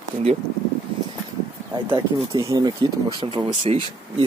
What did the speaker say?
Entendeu? Aí tá aqui no terreno aqui, tô mostrando pra vocês. E